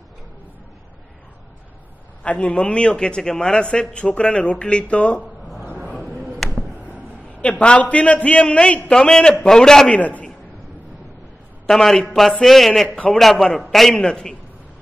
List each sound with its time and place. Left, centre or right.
2.2 s a man's voice: left
5.6 s a sound: right
6.1 s a sound: centre
7.4 s a man's voice: left
9.8 s a man's voice: left
11.7 s a man's voice: centre